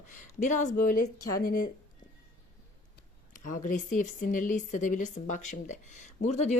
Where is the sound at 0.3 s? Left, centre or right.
Left.